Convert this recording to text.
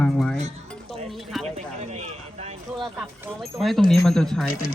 างไว้ ตรงนี้ครับ โทรศัพท์กองไว้ตรง ไม่ตรงนี้มันจะใช้เป็น